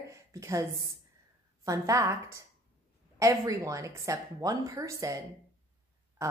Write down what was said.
Because, fun fact, everyone except one person